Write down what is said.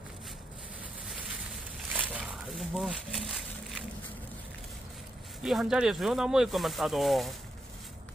와, 이거 뭐 이 한 자리에서 요 나무의 것만 따도.